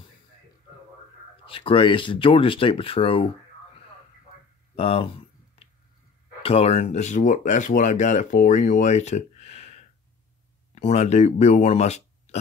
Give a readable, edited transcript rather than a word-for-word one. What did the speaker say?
It's great. It's the Georgia State Patrol coloring. That's what I got it for anyway. To when I do build one of my